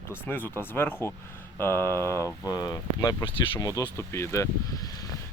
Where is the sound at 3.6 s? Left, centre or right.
Left.